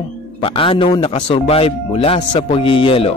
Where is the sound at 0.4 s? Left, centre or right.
Left.